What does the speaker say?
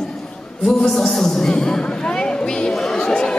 Vous vous en souvenez? Oui.